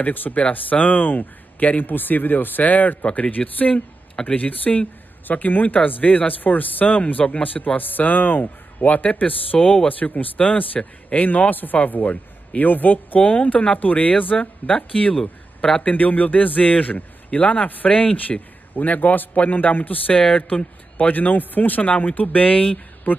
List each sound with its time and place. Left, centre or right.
0.0 s speech: left
3.7 s speech: centre
4.4 s a man's voice: left
8.7 s a man's voice: left
13.2 s a man's voice: left
15.8 s a man's voice: left
21.0 s speech: left
23.1 s speech: left